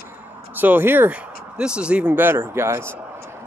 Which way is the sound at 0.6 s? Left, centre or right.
Right.